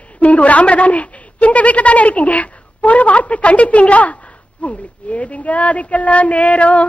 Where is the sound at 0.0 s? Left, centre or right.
Left.